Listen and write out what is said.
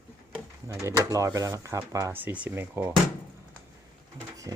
น่าจะเรียบร้อยไปแล้วนะครับ ปลา 40 ไมโคร โอเค